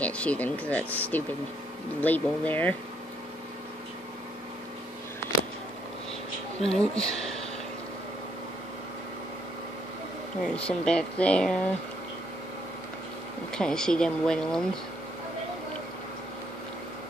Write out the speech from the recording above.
Can't see them because that stupid label there. But there's some back there. You kind of see them wiggling.